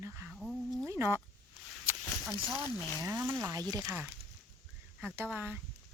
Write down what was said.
นะคะ โอ้ยเนาะ ออนซอนแหมมันหลายอยู่เด้อค่ะ หากแต่ว่า